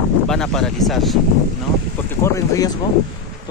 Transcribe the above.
Van a paralizar, ¿no? Porque corren riesgo.